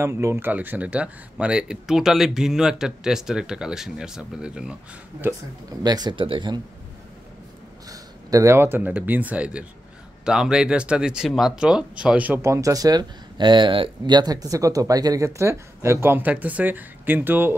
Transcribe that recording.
Loan collection, এটা মানে totally ভিন্ন একটা টেস্টের একটা কালেকশন নিয়ে আসছে আপনাদের জন্য। তো ব্যাক সাইডটা দেখেন, এটা রেওয়াতের না, এটা বিন সাইজের। তো আমরা এই ড্রেসটা দিচ্ছি মাত্র 650-এর। ইয়া থাকতেছে কত পাইকারি ক্ষেত্রে কম থাকতেছে, কিন্তু।